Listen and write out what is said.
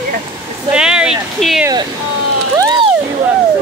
Very cute. Woo!